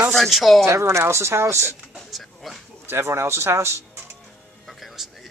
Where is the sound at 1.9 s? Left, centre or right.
Centre.